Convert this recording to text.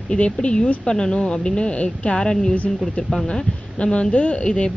இதை எப்படி யூஸ் பண்ணணும் அப்படின்னு கேர் அண்ட் யூஸ்ன்னு கொடுத்துருப்பாங்க. நம்ம வந்து இதை.